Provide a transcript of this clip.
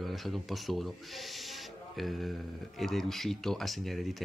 Lo ha lasciato un po' solo ed è riuscito a segnare di testa.